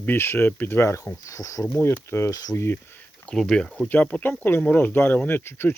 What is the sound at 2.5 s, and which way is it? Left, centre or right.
Speech, left.